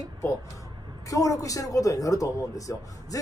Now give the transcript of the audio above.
一歩協力してることになると思うんですよ。